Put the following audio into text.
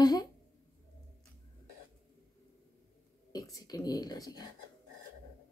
है। एक सेकेंड, ये लग गया।